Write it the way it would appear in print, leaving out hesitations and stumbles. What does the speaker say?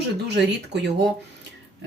Дуже-дуже рідко його.